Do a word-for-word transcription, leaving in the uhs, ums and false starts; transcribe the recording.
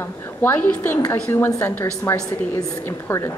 Why do you think a human-centered smart city is important?